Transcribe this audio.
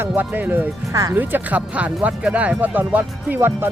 างวัดได้เลย ค่ะ หรือจะขับผ่านวัดก็ได้ เพราะตอนวัดที่วัดตอน